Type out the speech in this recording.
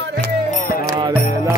Hare.